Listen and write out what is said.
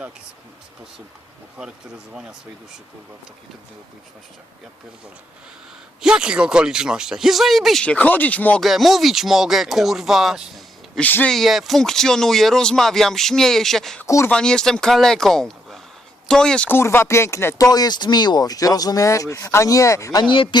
Jaki sposób ucharakteryzowania swojej duszy, kurwa, w takich trudnych okolicznościach. Ja pierdolę. W jakich okolicznościach? Jest zajebiście. Chodzić mogę, mówić mogę, kurwa. Właśnie. Żyję, funkcjonuję, rozmawiam, śmieję się. Kurwa, nie jestem kaleką. To jest kurwa piękne, to jest miłość, rozumiesz? Powiedz to, A nie, wiem.